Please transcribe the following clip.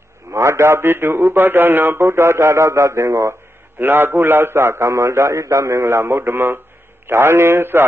Mātāpitu upaṭṭhānaṃ puttadārassa saṅgaho, anākulā ca kammantā etammaṅgalamuttamaṃ. Dānañca